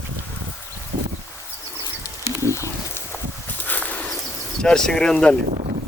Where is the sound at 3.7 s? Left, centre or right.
Left.